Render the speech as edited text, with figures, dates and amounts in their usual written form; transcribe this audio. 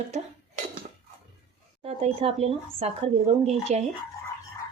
आता इथं आपल्याला साखर विरघळून घ्यायची आहे.